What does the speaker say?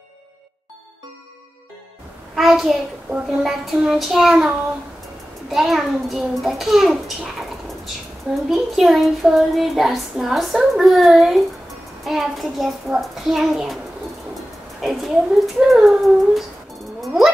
Hi kids, welcome back to my channel. Today I'm going to do the candy challenge. I'm gonna be blindfolded, that's not so good. I have to guess what candy I'm eating. I see the clues. What?